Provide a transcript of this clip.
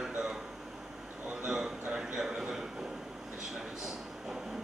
All the currently available dictionaries.